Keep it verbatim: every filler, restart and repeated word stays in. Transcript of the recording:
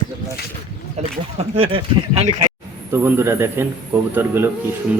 তো বন্ধুরা দেখেন কবুতরগুলো কি সুন্দর।